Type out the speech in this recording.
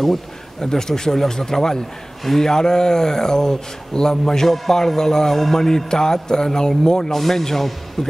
Hagut destrucció de llocs de treball. I ara la major part de la humanitat en el món, almenys el